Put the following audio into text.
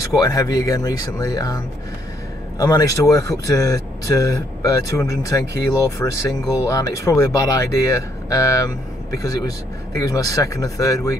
Squatting heavy again recently, and I managed to work up to 210 kilo for a single, and it's probably a bad idea because I think it was my second or third week.